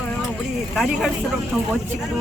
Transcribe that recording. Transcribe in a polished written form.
우리 날이 갈수록 더 멋지고.